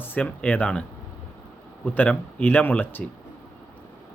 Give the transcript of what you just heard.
സസ്യം ഏതാണ്? ഉത്തരം ഇലമുളച്ചി.